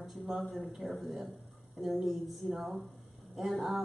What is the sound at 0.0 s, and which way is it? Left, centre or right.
A woman's voice, centre.